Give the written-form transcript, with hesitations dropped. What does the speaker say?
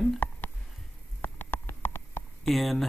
in